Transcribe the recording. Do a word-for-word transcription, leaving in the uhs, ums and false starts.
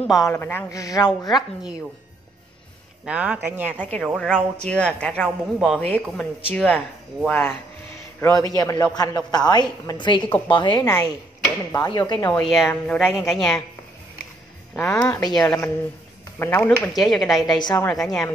Bò là mình ăn rau rất nhiều. Đó, cả nhà thấy cái rổ rau chưa? Cả rau bún bò Huế của mình chưa? Wow. Rồi bây giờ mình lột hành lột tỏi, mình phi cái cục bò Huế này để mình bỏ vô cái nồi nồi đây nha cả nhà. Đó, bây giờ là mình mình nấu nước mình chế vô cái đầy đầy son rồi cả nhà. Mình.